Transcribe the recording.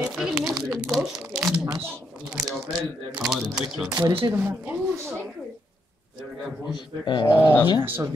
Jeg fik en mindste en ghost. Nice. Åh, det er en Victor. Må jeg lige se den her? Sacred. Her. Så.